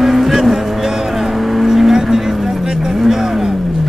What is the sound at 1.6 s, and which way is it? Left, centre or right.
Vehicle, centre.